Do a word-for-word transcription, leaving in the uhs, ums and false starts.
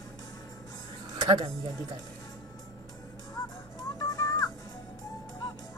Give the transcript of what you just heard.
鏡がでかい。あ、本当だ。え。